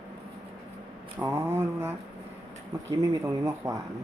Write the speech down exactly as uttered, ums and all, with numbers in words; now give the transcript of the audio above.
อ๋อ รู้ละ เมื่อกี้ไม่มีตรงนี้มาขวาง